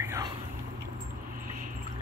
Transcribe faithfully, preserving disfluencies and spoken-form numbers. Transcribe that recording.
There we go.